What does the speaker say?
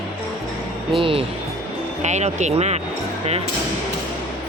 นี่ ไกด์เราเก่งมากนะ